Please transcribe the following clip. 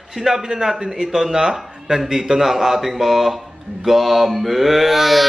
Sinabi na natin ito na nandito na ang ating mga gamit.